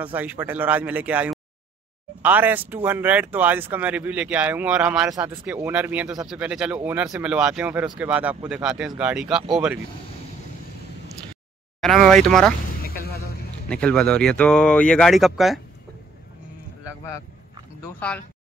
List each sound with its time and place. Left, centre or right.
0.0 s speech: centre
11.8 s speech: centre
12.8 s music: left
13.7 s speech: centre
17.8 s speech: centre